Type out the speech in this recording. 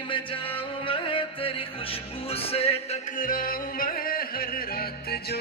में जाऊं मैं, तेरी खुशबू से टकराऊं मैं, हर रात जो।